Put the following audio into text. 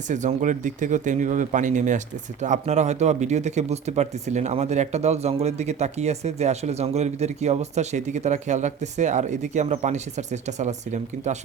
জঙ্গলের দিক থেকেও তেমনিভাবে পানি নেমে আসতেছে। তো আপনারা হয়তো বা ভিডিও দেখে বুঝতে পারতেছিলেন আমাদের একটা দল জঙ্গলের দিকে তাকিয়ে আছে যে আসলে জঙ্গলের ভিতরে কি অবস্থা, সেদিকে তারা খেয়াল রাখতেছে, আর এদিকে আমরা পানি সেচার চেষ্টা চালাচ্ছিলাম, কিন্তু।